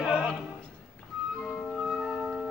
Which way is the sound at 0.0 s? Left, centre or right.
Centre.